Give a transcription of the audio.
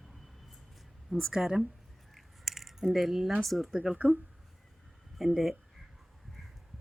നമസ്കാരം. എന്റെ എല്ലാ സുഹൃത്തുക്കൾക്കും എന്റെ.